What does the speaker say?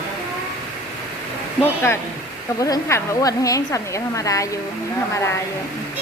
บ่ก็บ่ถึงขั้นว่าอ้วนแฮง ส่ำนี้ก็ธรรมดาอยู่ ธรรมดาอยู่.